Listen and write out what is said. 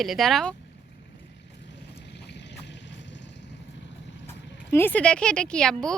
দাঁড়াও, নিচে দেখে এটা কি আব্বু?